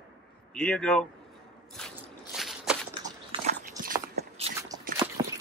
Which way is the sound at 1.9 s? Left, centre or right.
Centre.